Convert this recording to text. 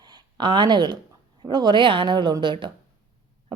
ആനകൾ, ഇവിടെ കുറേ ആനകളുണ്ട് കേട്ടോ.